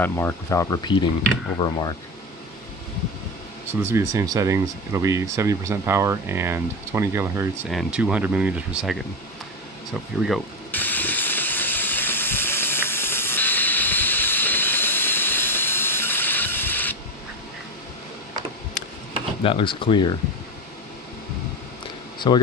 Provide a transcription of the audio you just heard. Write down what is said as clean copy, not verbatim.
That mark without repeating over a mark. So this will be the same settings. It'll be 70% power and 20 kilohertz and 200 millimeters per second. So here we go. That looks clear. So I